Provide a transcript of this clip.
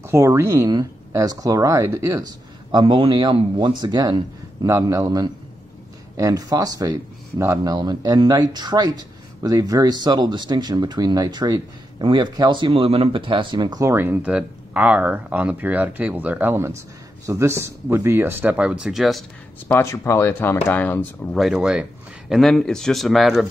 Chlorine as chloride is. Ammonium, once again, not an element. And phosphate, not an element. And nitrite, with a very subtle distinction between nitrate. And we have calcium, aluminum, potassium, and chlorine that are on the periodic table. They're elements. So this would be a step I would suggest. Spot your polyatomic ions right away. And then it's just a matter of